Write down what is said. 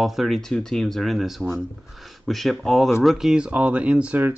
All 32 teams are in this one. We ship all the rookies, all the inserts.